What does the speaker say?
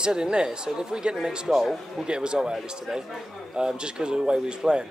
Said in there, said if we get the next goal, we'll get a result out of this today, just because of the way we was playing.